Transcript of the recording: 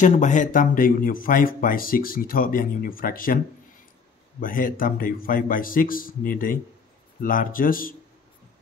Ba heh tam dei une u 5 by 6, ngi thoh biang ïa une u fraction. Ba heh tam dei 5 by 6, ne dei largest.